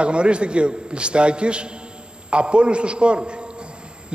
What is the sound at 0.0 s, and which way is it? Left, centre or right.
Speech, right.